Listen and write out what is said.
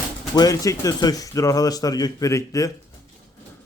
Bu erkek de söküktür arkadaşlar, gökberekli.